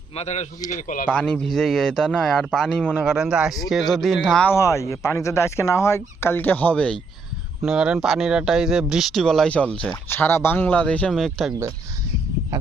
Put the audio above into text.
মাথাটা শুকিয়ে গেলে কলা। পানি ভিজে গিয়ে এটা নয়, আর পানি মনে করেন যে আজকে যদি না হয়, পানি যদি আজকে না হয় কালকে হবেই। মনে করেন পানির একটা এই যে বৃষ্টি বলাই চলছে, সারা বাংলাদেশে মেঘ থাকবে।